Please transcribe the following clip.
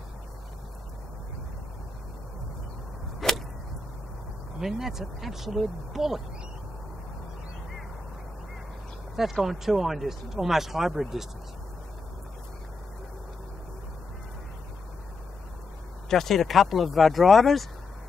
I mean, that's an absolute bullet. That's gone 2-iron distance, almost hybrid distance. Just hit a couple of drivers.